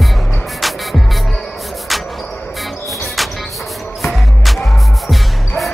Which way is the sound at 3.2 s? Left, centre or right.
Centre.